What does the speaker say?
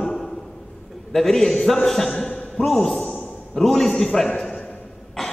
The very exemption proves rule is different.